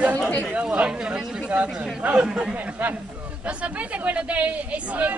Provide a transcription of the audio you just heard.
Lo sapete quello dei